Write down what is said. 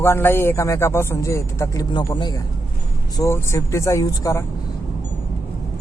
दोघांनाही एकामेकापासून जे ते तकलीफ नको, नाही का? सो सेफ्टीचा यूज करा.